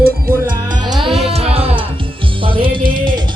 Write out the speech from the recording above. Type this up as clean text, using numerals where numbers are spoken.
คุณลาปีเขา ประเพณี